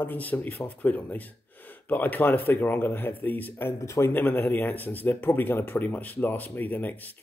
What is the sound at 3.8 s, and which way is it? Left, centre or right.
Speech, left.